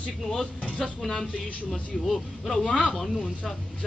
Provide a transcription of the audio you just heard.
सिक्नुहोस्, जसको नाम चाहिँ यीशु मसीह हो। र उहाँ भन्नुहुन्छ।